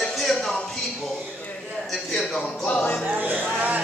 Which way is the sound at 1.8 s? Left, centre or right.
Centre.